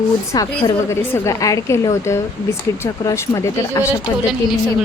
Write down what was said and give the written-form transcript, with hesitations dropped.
दूध, साखर वगैरे सगळं ॲड केलं होतं बिस्किटच्या क्रशमध्ये. तर अशा पद्धतीने हे.